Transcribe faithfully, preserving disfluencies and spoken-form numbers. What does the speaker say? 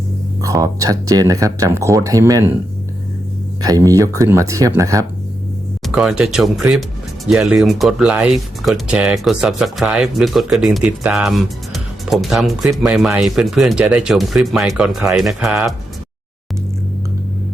ขอบชัดเจนนะครับจำโค้ดให้แม่น ใครมียกขึ้นมาเทียบนะครับ ก่อนจะชมคลิป อย่าลืมกดไลค์ กดแชร์ กด Subscribe หรือกดกระดิ่งติดตาม ผมทำคลิปใหม่ๆ เพื่อนๆจะได้ชมคลิปใหม่ก่อนใครนะครับ